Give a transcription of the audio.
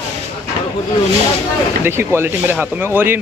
देखिए क्वालिटी मेरे हाथों में। और ये।